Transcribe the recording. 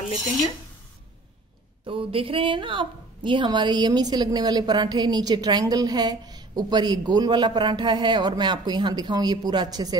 लेते हैं। तो देख रहे हैं ना आप, ये हमारे यमी से लगने वाले पराठे, नीचे ट्रायंगल है, ऊपर ये गोल वाला पराठा है। और मैं आपको यहाँ दिखाऊं, ये पूरा अच्छे से।